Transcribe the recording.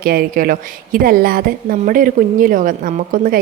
ആയിരിക്കുമല്ലോ. ഇതല്ലാതെ നമ്മുടെ ഒരു കുഞ്ഞു ലോകം നമുക്കൊന്ന്.